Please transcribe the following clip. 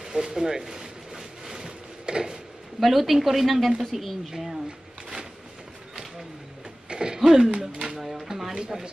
What's tonight? Balutin ko rin ng ganito si Angel. Hala. Mali ka.